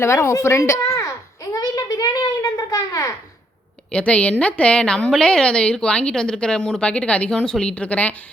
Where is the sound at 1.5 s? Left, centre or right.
Left.